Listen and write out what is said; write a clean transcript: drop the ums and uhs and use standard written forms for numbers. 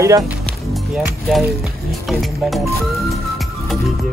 Ham चाय 20 के में बनाते हैं।